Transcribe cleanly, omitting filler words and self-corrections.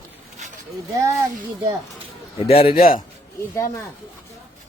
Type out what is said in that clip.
এটা আর এটা। এটা আর এটা? এটা না।